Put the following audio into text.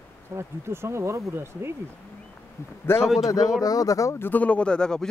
জুতোর সঙ্গে বরফ উঠে আসছে, দেখেছিস? দেখো কোথায়, দেখো দেখো দেখাও জুতোগুলো কোথায়, দেখাও।